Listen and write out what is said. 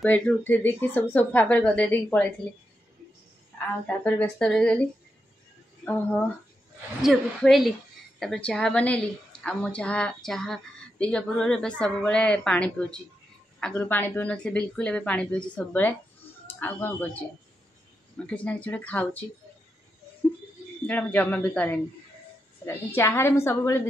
ବେଡ଼୍ରୁ ଉଠେଇ ଦେଇକି ସବୁ ସୋଫା ଉପରେ ଗଦେଇ ଦେଇକି ପଳେଇଥିଲି। ଆଉ ତାପରେ ବ୍ୟସ୍ତ ରହିଗଲି। ଓହୋ, ଝିଅକୁ ଖୁଆଇଲି, ତାପରେ ଚାହା ବନେଇଲି। ଆଉ ମୁଁ ଚାହା ପିଇବା ପୂର୍ବରୁ ଏବେ ସବୁବେଳେ ପାଣି ପିଉଛି। ଆଗରୁ ପାଣି ପିଉନଥିଲି ବିଲକୁଲ, ଏବେ ପାଣି ପିଉଛି ସବୁବେଳେ। ଆଉ କ'ଣ କରୁଛି? କିଛି ନା କିଛି ଗୋଟେ ଖାଉଛି, ଯେଉଁଟା ମୁଁ ଜମା ବି କରେନି ସେଟା। ଚାହାରେ ମୁଁ ସବୁବେଳେ।